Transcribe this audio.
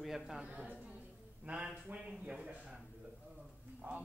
We have time to do it? 9:20? Yeah, we got time to do it.